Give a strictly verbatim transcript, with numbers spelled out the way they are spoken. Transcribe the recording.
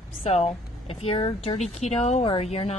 So if you're dirty keto or you're not